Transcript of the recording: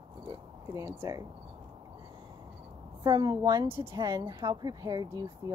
Good answer. From 1 to 10, how prepared do you feel?